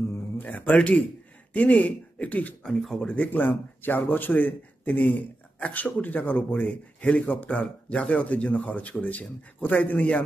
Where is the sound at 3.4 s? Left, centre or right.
Left.